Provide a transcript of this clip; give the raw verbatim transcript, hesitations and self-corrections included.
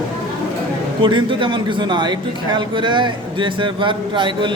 কঠিন তো তেমন কিছু না, একটু খেয়াল করে দুই চারবার ট্রাই করলে।